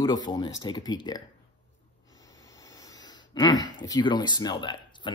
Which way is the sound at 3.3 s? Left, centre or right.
Centre.